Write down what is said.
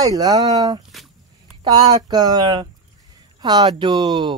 Alah. Takkan. Aduh.